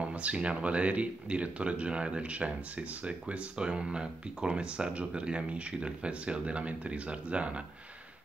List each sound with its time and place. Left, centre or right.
0.0 s speech: right